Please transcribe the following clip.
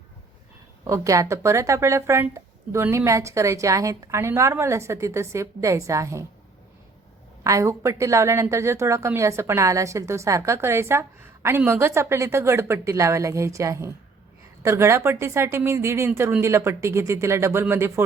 Okay, आता परत आपल्याला फ्रंट दोन्ही मॅच करायचे आहेत आणि नॉर्मल असं तिथं सेप द्यायचा आहे. I hook पट्टी लावल्यानंतर जर थोडा कमी असं पण आला असेल तो सारखा करायचा आणि मगच आपल्याला इथं गडपट्टी लावायला घ्यायची आहे. तर गळापट्टीसाठी मी 1.5 इंच रुंदीला पट्टी घेतली, तिला डबलमध्ये फोल्ड.